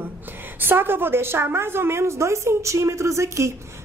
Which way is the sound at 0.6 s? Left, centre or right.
Right.